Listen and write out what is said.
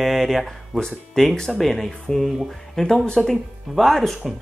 Você tem que saber, né? E fungo. Então você tem vários